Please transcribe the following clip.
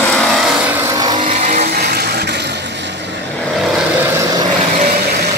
(no speech)